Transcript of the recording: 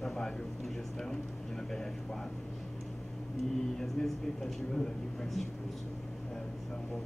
Trabalho com gestão aqui na PRF4 e as minhas expectativas aqui com este curso são